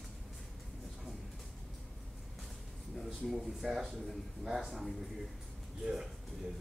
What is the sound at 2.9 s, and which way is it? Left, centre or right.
Speech, centre.